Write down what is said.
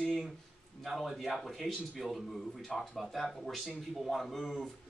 Seeing not only the applications be able to move, we talked about that, but we're seeing people want to move.